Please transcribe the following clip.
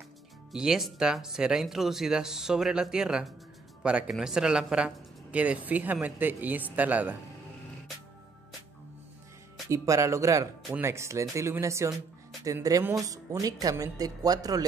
Y esta será introducida sobre la tierra para que nuestra lámpara quede fijamente instalada. Y para lograr una excelente iluminación tendremos únicamente 4 LEDs.